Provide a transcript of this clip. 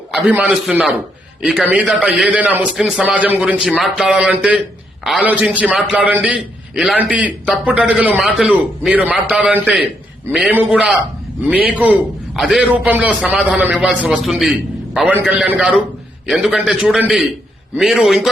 అభిమానిస్తున్నారు. ఇక మీదట ఏదైనా ముస్లిం సమాజం గురించి మాట్లాడాలంటే ఆలోచించి మాట్లాడండి. ఇలాంటి తప్పుటడుగులు మాటలు మీరు మాట్లాడాలంటే మేము కూడా మీకు అదే రూపంలో సమాధానం ఇవ్వాల్సి వస్తుంది పవన్ కళ్యాణ్ గారు. ఎందుకంటే చూడండి, మీరు ఇంకో.